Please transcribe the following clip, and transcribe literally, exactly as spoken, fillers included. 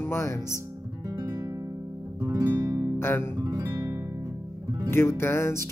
Minds and give thanks.